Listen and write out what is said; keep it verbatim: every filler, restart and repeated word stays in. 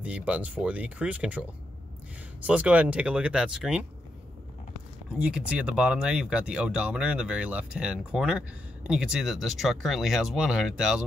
The buttons for the cruise control. So let's go ahead and take a look at that screen. You can see at the bottom there, you've got the odometer in the very left-hand corner, and you can see that this truck currently has one hundred thousand.